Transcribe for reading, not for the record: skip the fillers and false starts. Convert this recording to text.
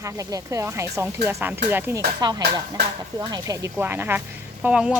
แรกๆเคยเอาให้สองเทือสามเทือที่นี่ก็เศร้าให้แล้วนะคะก็คือเอาให้แพะดีกว่านะคะ เพราะว่างัว